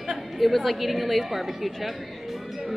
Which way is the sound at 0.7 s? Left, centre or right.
Centre.